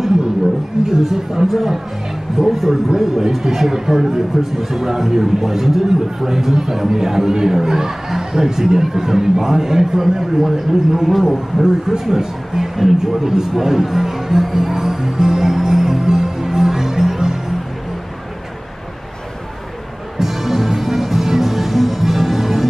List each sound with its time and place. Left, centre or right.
1.0 s speech: centre
11.2 s a man's voice: centre
13.2 s speech: centre
14.5 s music: centre
20.2 s music: centre